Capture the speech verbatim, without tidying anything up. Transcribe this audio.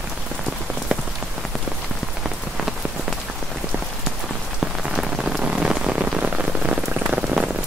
(no speech)